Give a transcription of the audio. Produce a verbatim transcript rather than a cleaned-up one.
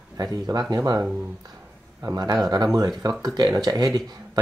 Đấy, thì các bác nếu mà mà đang ở random mười thì các bác cứ kệ nó chạy hết đi. Và.